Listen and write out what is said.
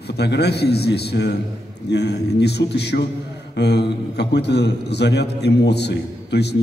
Фотографии здесь несут еще какой-то заряд эмоций. То есть.